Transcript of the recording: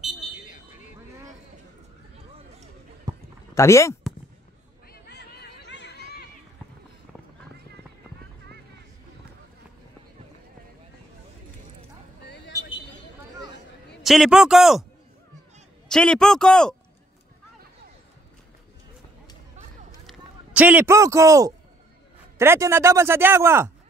¿Está bien? ¡Chilipuco! ¡Chilipuco! ¡Chilipuco! ¡Tráete unas dos bolsas de agua!